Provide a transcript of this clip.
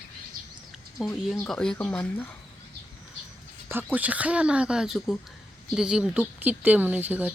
얘가 맞나? 벚꽃이 하얀아가지고, 근데 지금 높기 때문에 제가.